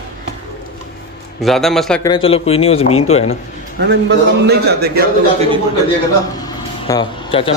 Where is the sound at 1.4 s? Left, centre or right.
Centre.